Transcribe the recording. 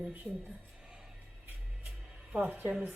Şimdi bahçemiz.